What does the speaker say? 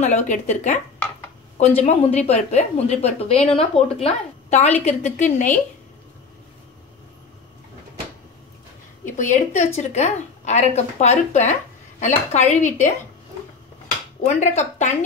அளவுக்கு எடுத்திருக்கேன். கொஞ்சமாக முந்திரி பருப்பு வேணும்னா போட்டுக்கலாம். தாளிக்கிறதுக்கு நெய். இப்போ எடுத்து வச்சிருக்க அரை கப் பருப்பை நல்லா கழுவிட்டு 1.5 கப் தண்ணி.